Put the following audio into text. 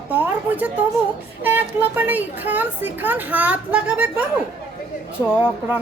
তোর বলছে তবু একলা পানে ইখান সেখান হাত লাগাবে বাবু। চকড়া।